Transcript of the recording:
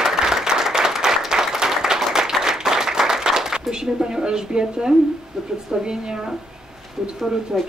Prosimy panią Elżbietę do przedstawienia utworu.